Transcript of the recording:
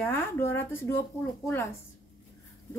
Ya, 220 kulas.